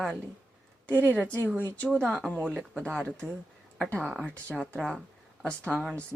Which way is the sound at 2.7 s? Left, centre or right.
Centre.